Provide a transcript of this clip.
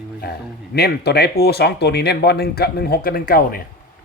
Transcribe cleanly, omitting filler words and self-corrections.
เน้นตัวใดปูสองตัวนี้เน้นบ่1 16กับ19เนี่ย